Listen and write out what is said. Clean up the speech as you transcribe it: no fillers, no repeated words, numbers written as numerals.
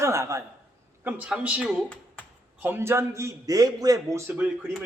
나가요. 그럼 잠시 후 검전기 내부의 모습을 그림을